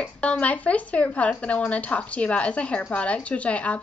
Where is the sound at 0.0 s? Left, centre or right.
Left.